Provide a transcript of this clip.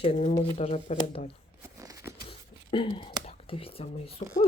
Не можу навіть передати. Так, дивіться, мої.